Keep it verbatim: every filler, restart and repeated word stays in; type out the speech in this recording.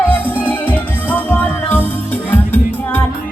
ทีขอวอนน้องพี่หากมีงาน